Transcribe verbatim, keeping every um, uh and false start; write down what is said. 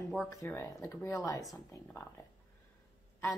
Work through it, like realize something about it. And